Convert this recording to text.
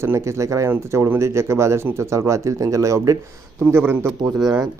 नक्कीच लाईक करा. यानंतरच्या व्हिडिओमध्ये ज्या काही बाजार समित्या चालू राहतील त्यांच्या लाईव्ह अपडेट तुमच्यापर्यंत पोहोचले जाणार.